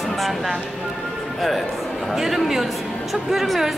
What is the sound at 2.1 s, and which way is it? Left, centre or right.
A woman's voice, centre.